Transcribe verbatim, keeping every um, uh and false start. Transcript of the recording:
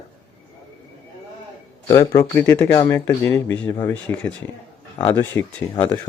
তবে প্রকৃতি থেকে আমি একটা জিনিস বিশেষভাবে শিখেছি, আজও শিখছি, হয়তো।